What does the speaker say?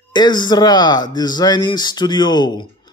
Ezra Designing Studio.